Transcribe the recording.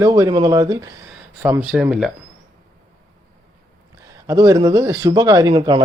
വരുമെന്നുള്ള കാര്യത്തിൽ സംശയമില്ല. അത് വരുന്നത് ശുഭകാര്യങ്ങൾക്കാണ്.